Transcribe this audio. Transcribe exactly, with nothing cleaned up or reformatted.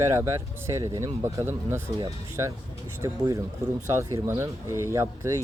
Beraber seyredelim bakalım nasıl yapmışlar. İşte buyurun, kurumsal firmanın e, yaptığı.